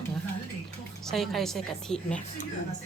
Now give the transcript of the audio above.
ใส่ไข่ใส่กะทิแหม